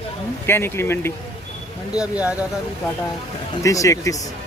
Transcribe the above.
क्या निकली मंडी? मंडी अभी आया था, अभी काटा है. 331.